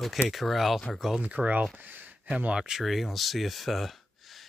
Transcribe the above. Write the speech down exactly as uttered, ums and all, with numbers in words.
OK Corral or Golden Corral hemlock tree. We'll see if uh,